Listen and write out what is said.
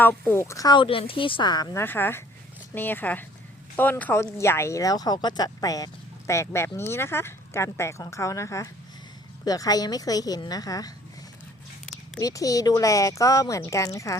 เราปลูกเข้าเดือนที่3นะคะ นี่ค่ะ ต้นเขาใหญ่แล้วเขาก็จะแตกแบบนี้นะคะ การแตกของเขานะคะ เผื่อใครยังไม่เคยเห็นนะคะ วิธีดูแลก็เหมือนกันค่ะ